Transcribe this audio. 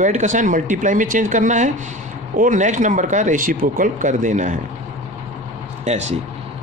का sign multiply में change करना है और नेक्स्ट नंबर का रेसिप्रोकल कर देना है ऐसे।